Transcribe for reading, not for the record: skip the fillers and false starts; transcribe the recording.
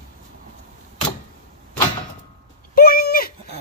Boing!